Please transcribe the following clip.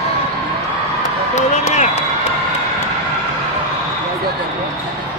Go, Olivia.